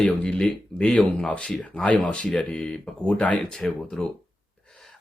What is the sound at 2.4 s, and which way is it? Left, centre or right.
Speech, left.